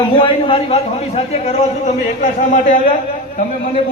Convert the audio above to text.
હું આવીને મારી વાત હમી સાથે કરવા છું, તમે એકલા શા માટે આવ્યા? તમે મને.